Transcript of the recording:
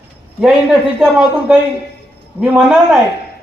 या इंडस्ट्रीच्या माध्यमातून काही मी म्हणणार नाही.